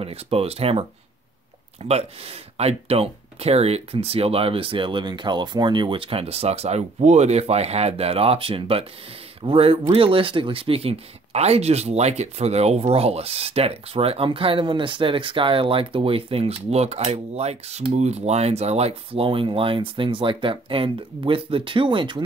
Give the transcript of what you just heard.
an exposed hammer. But I don't carry it concealed. Obviously, I live in California, which kind of sucks. I would if I had that option, but realistically speaking, I just like it for the overall aesthetics, right? I'm kind of an aesthetics guy. I like the way things look. I like smooth lines. I like flowing lines, things like that. And with the 2-inch, when